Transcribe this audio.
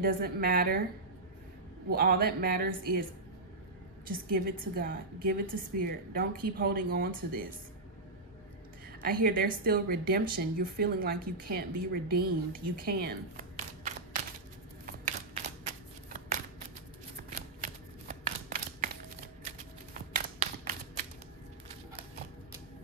Doesn't matter. Well, all that matters is just give it to God. Give it to Spirit. Don't keep holding on to this. I hear there's still redemption. You're feeling like you can't be redeemed. You can.